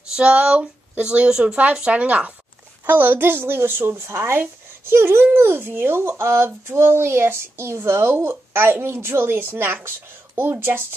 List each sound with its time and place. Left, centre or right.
0.1 s a woman's voice: centre
2.9 s a woman's voice: right